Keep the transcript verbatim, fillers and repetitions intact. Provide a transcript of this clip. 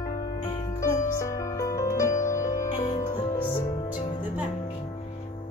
And close, point and close to the back.